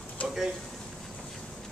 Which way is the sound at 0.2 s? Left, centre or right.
Left.